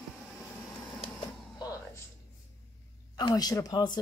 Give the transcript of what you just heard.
Pause. Oh, I should have paused it.